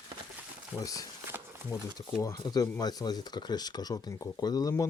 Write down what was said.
Ось модуль такого. Це мається на увазі така кришечка жовтенького кольору лимон.